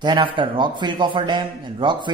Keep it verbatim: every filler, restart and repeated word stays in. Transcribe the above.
Then after rockfill cofferdam and rockfill.